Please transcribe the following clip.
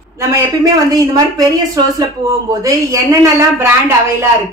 நம்ம எப்பயுமே வந்து இந்த மாதிரி பெரிய ஸ்டோர்ஸ்ல போகும்போது என்னென்னலாம் பிராண்ட் அவைலா இருக்கு.